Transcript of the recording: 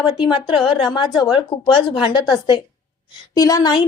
मात्र रमाजवळ खूपच भांडत असते. तिला नाही.